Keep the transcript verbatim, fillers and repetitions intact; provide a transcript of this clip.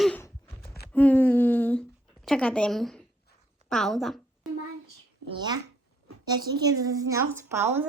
М, Чекати. Пауза. Ні. Я тільки зняв з паузи.